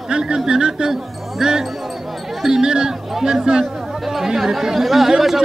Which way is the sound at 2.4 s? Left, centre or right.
Centre.